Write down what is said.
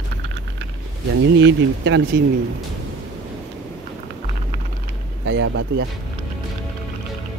Yang ini kan di sini. Kayak batu ya.